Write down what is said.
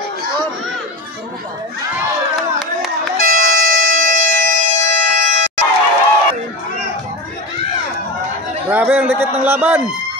Grabe ang dikit ng laban.